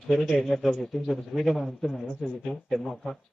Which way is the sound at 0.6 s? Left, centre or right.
Centre.